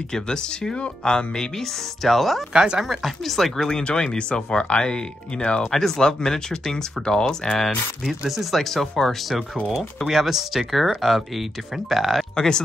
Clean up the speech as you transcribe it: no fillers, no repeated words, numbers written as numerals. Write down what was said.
Give this to maybe Stella. Guys, I'm just like really enjoying these so far. I just love miniature things for dolls, and this is like so far so cool. We have a sticker of a different bag. Okay, so